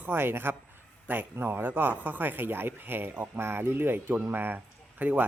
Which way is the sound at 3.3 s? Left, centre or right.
Right.